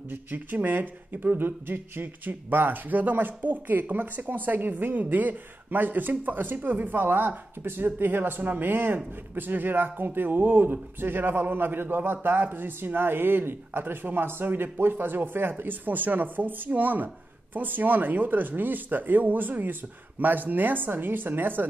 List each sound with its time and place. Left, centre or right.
0.1 s speech: right